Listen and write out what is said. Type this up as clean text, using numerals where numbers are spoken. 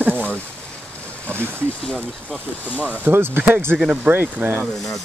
Don't worry. I'll be feasting on these fuckers tomorrow. Those bags are going to break, man. No, they're not.